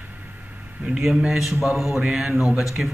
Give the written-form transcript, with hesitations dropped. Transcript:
India में सुबह हो रहे हैं 9 बज के।